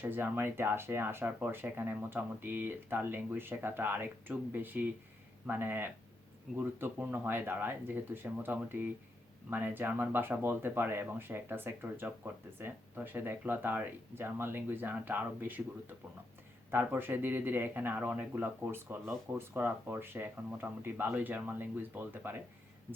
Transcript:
সে জার্মানিতে আসে, আসার পর সেখানে মোটামুটি তার ল্যাঙ্গুয়েজ শেখাটা আরেকটু বেশি মানে গুরুত্বপূর্ণ হয়ে দাঁড়ায়, যেহেতু সে মোটামুটি মানে জার্মান ভাষা বলতে পারে এবং সে একটা সেক্টর জব করতেছে। তো সে দেখলো তার জার্মান ল্যাঙ্গুয়েজ জানাটা আরও বেশি গুরুত্বপূর্ণ। তারপর সে ধীরে ধীরে এখানে আরও অনেকগুলো কোর্স করলো। কোর্স করার পর সে এখন মোটামুটি ভালোই জার্মান ল্যাঙ্গুয়েজ বলতে পারে।